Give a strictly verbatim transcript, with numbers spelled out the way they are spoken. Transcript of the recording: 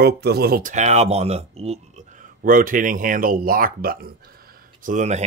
Broke the little tab on the rotating handle lock button. So then the